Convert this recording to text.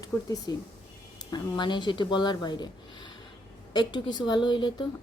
করতেছি, মানে সেটা বলার বাইরে। একটু কিছু ভালো হইলে তো।